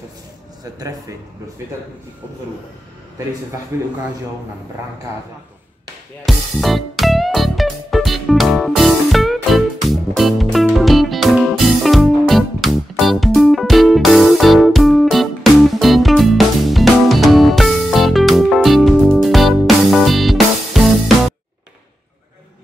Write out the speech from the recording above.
Se trefit do světelných obzorů, který se za chvíli ukážou na brankáře.